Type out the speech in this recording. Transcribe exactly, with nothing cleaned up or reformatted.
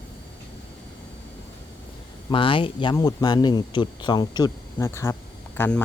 ไม้ย้ำหมุดมา หนึ่งจุดสอง จุดนะครับ กัน